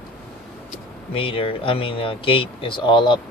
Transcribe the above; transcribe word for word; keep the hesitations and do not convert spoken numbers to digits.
Meter, I mean, uh, gate is all up.